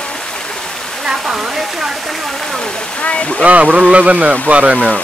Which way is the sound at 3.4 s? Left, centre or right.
Right.